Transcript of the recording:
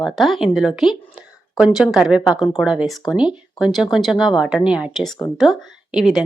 తర్వాత ఇందులోకి కొంచెం కరివేపాకును కూడా వేసుకొని కొంచెం కొంచెంగా వాటర్ని యాడ్ చేసుకుంటూ ఈ విధంగా.